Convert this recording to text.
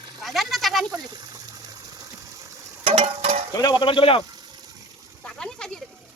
জানি না চাকরানি করে রেখেছে। চলে যাও, বাপের বাড়ি চলে যাও। চাকরানি সাজিয়ে রেখেছে।